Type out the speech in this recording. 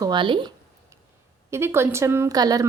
ఇది కొంచెం కలర్.